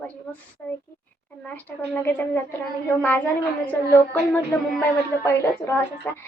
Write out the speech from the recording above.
मस्तपैकी. तर नाश्ता करून लगेच आम्ही जातो आणि ह्यो माझा आणि मम्मीचं लोकलमधलं मुंबईमधलं पहिलंच प्रवास असा.